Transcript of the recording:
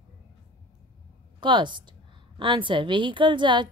Cost. Answer. Vehicles are